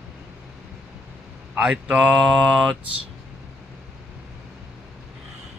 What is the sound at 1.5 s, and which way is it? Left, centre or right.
Speech, centre.